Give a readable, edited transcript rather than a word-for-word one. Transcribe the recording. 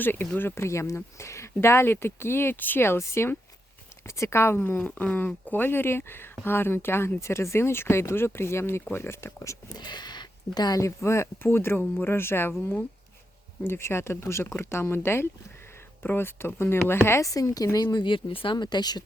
І дуже приємно. Далі такі Челсі в цікавому кольорі, гарно тягнеться резиночка і дуже приємний колір також. Далі в пудровому рожевому, дівчата, дуже крута модель. Просто вони легесенькі, неймовірні, саме те, що